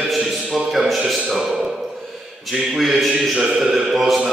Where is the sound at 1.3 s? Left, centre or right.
Centre.